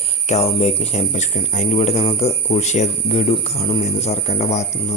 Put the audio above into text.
ആകുമ്പോഴേക്കും ക്ഷേമ പെൻഷൻ. അതിന്റെ കൂടെ നമുക്ക് കുടിശ്ശിക ഗഡു കാണുമെന്ന് സർക്കാരിന്റെ ഭാഗത്തു നിന്ന്.